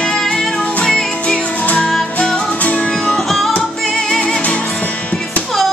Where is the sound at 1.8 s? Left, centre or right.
Centre.